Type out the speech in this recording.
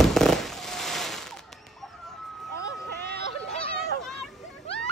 Oh, hell no!